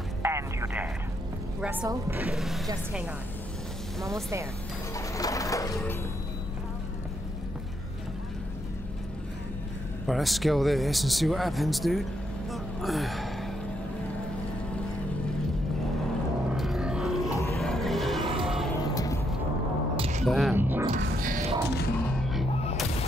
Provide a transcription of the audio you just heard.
And your dad. Russell, just hang on. I'm almost there. Right, let's scale this and see what happens, dude. Damn.